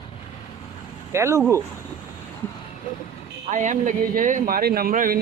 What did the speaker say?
તેલુગુ. આ એમ લખ્યું છે, મારી નમ્ર.